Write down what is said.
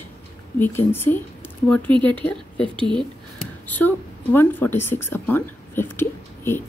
We can see what we get here, 58. So 146 upon 58.